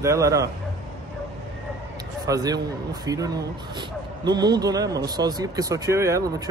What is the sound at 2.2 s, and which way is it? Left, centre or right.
A man's voice, centre.